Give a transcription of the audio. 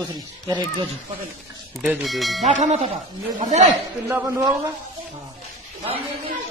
दूसरी तेरे एक डेजू। डेजू। बैठा मत हटा। पिल्ला बंद हुआ होगा।